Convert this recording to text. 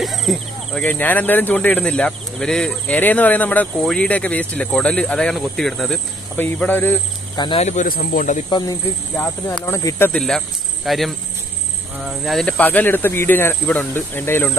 Okay, ഞാൻ എന്തായാലും ചൂണ്ടയിടുന്നില്ല. ഇവര് എരയെന്ന് പറയുന്നത് നമ്മുടെ കോഴിയുടെ ഒക്കെ വേസ്റ്റ് ഇല്ലേ, കുടല്, അതാണ് കൊത്തിയിടുന്നത്. അപ്പൊ ഇവിടെ ഒരു കനാല് പോലൊരു സംഭവമുണ്ട്. അതിപ്പം നിങ്ങൾക്ക് രാത്രി നല്ലോണം കിട്ടത്തില്ല. കാര്യം ഞാൻ അതിന്റെ പകലെടുത്ത വീഡിയോ ഞാൻ ഇവിടെ ഉണ്ട്, എന്റെ കയ്യിലുണ്ട്.